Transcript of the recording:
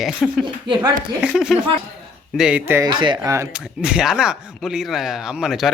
They ಇತ್ತೆ ಅಣ್ಣ ಮೂಲು ಇರ್ನ ಅಮ್ಮನ.